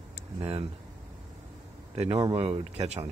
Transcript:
And then they normally would catch on